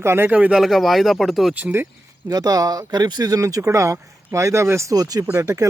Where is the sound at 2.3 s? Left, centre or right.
Right.